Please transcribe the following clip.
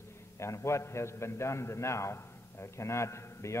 And what has been done to now cannot be